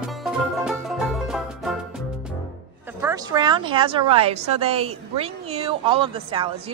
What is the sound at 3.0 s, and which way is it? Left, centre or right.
A woman's voice, centre.